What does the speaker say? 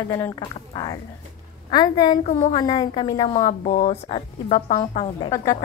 Ganun kakapal. And then, kumuha na rin kami ng mga balls at iba pang pang-deco.